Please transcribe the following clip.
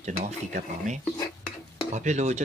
ကျွန်တော်ဆီတက်ပါမယ်။ဘာဖြစ်လို့